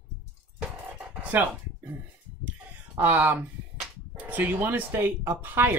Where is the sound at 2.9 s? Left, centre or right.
Right.